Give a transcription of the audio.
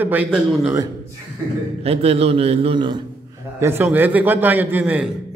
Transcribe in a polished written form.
Ahí está el uno, ¿ves? Ahí está el uno, el uno. Ya son, ¿este cuántos años tiene él?